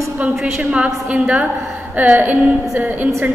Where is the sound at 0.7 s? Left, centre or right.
Centre.